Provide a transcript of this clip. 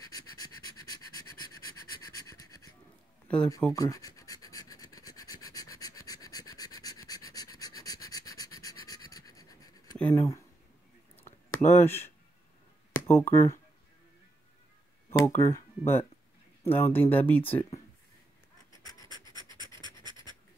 Another poker. You know, flush, poker, poker, but I don't think that beats it.